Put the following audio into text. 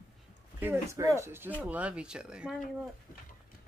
Goodness gracious, just love each other. Mommy, look.